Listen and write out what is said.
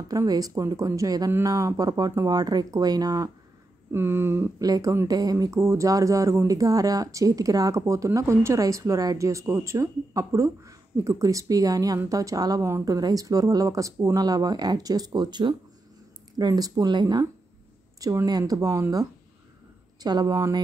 మాత్రం వేసుకోండి. కొంచెం ఏదన్నా పొరపాటున వాటర్ ఎక్కువైనా లేకుంటే మీకు జారు జారుగా ఉండి గార చేతికి రాకపోతున్నా కొంచెం rice flour add చేసుకోవచ్చు. అప్పుడు మీకు క్రిస్పీ కానీ అంతా చాలా బాగుంటుంది. రైస్ ఫ్లోర్ వల్ల ఒక స్పూన్ అలా యాడ్ చేసుకోవచ్చు, 2 స్పూన్లైనా. చూడండి ఎంత బాగుందో, చాలా బాగున్నాయి.